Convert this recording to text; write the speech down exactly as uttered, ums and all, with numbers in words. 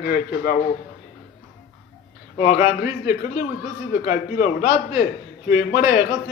چې دا و. او هغه انګریز لیکلی و، داسې د کافر اولاد دی چې مړی هغه.